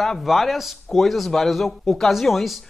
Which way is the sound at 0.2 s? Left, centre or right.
Centre.